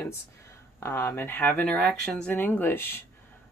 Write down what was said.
And have interactions in English.